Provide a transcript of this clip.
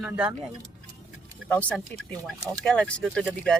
Ang dami, ayun. 2,051. Okay, let's go to the bigas.